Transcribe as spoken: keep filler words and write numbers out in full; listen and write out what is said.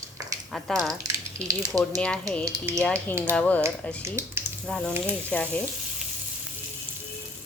आता ही जी फोडणी आहे ती या हिंगावर अशी घालून घ्यायची आहे.